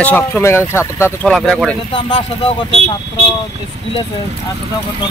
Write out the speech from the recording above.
সবসময় এখানে ছাত্ররা তো চলাফেরা করেন। তো আমরা আসা যাওয়া করতে, ছাত্র স্কুল আছে, আসা যাওয়া করতে।